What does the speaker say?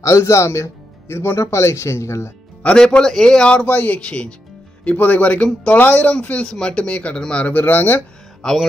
அல்சாமில் இது போன்ற பல எக்ஸ்சேஞ்சுகளில். அதே போல் ARY exchange இப்போதைக்கு வரைக்கும் 900 ஃபில்ஸ் மட்டுமே கட்டணமாக அறவிடுறாங்க. அவங்க.